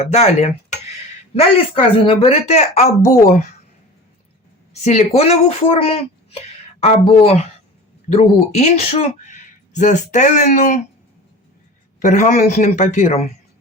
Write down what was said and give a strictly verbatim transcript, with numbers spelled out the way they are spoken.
Далі. Далі сказано, берете або силіконову форму, або другу іншу, застелену пергаментним папіром.